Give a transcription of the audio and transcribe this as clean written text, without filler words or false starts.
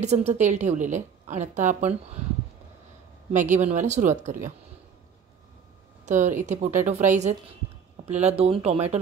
1.5 चमचा तेल ठेवलेलं आहे आणि आता आपण मॅगी बनवायला सुरुवात करूया. तर इथे पोटॅटो फ्राईज आहेत, आपल्याला 2 टोमॅटो.